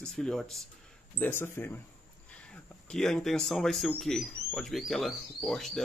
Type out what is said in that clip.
Filhotes dessa fêmea. Aqui a intenção vai ser o quê? Pode ver que o porte dela.